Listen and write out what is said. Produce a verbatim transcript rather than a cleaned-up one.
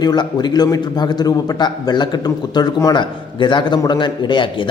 വരെയുള്ള ഒരു കിലോമീറ്റർ ഭാഗത്ത് രൂപപ്പെട്ട വെള്ളക്കെട്ടും കുത്തൊഴുക്കുമാണ് ഗതാഗതം മുടങ്ങാൻ ഇടയാക്കിയത്.